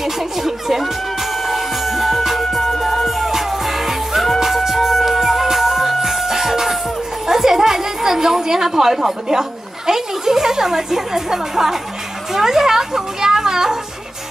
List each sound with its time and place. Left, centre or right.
0.0 s speech: centre
1.4 s music: centre
7.2 s a sound: centre
8.6 s a child's voice: centre